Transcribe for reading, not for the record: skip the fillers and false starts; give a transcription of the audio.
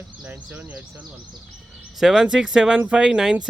978714. 76759.